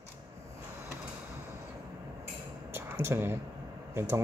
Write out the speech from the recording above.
천천히.